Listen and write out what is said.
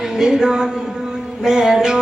นิรันดร์แม่ร